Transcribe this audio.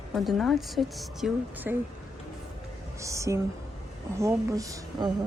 11, стіл цей 7. Глобус, ого.